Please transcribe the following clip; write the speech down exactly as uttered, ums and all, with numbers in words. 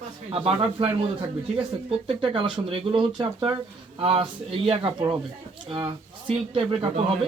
আর বাটারফ্লাইয়ের মধ্যে থাকবে, ঠিক আছে? প্রত্যেকটা কালার সুন্দর। এগুলো হচ্ছে আপনার ইয়া কাপড় হবে, সিল্ক টাইপের কাপড় হবে।